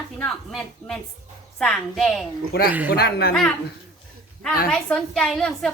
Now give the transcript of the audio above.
พี่น้องแม่นแม่นสั่งแดง ผู้นั้นนั่น ถ้าใครสนใจเรื่องเสื้อ